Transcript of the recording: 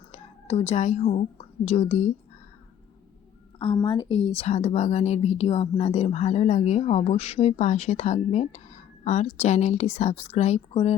তো যাই হোক, যদি আমার এই ছাদ বাগানের ভিডিও আপনাদের ভালো লাগে অবশ্যই পাশে থাকবেন আর চ্যানেলটি সাবস্ক্রাইব করে।